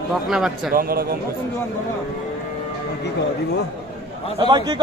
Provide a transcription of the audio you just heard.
বকনা বাচ্চা। কি দিব?